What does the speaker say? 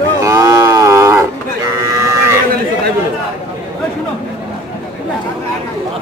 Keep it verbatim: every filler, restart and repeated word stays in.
তাই বলো।